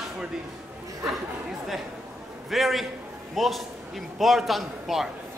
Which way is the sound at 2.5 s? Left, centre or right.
Centre.